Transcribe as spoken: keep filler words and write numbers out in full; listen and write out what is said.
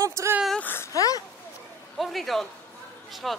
Kom terug, hè? Of niet dan? Schat.